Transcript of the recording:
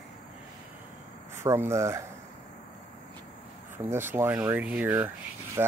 From this line right here, that.